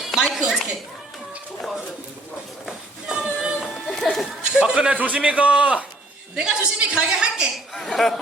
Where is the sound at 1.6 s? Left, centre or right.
Centre.